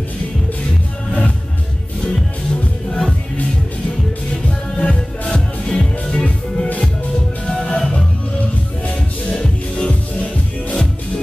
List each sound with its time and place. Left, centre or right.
2.9 s music: centre
4.5 s music: left
7.5 s music: centre